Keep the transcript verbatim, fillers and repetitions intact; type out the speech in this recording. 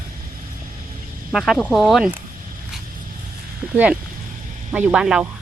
มาค่ะทุกคน เพื่อนๆมาอยู่บ้านเรา